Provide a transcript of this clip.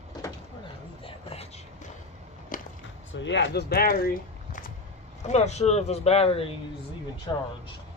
Where did I leave that ratchet? So yeah, this battery, I'm not sure if this battery is even charged.